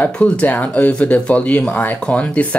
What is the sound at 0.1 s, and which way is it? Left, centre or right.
Speech, centre.